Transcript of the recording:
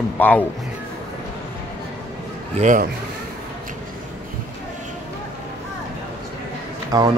About. Yeah. I don't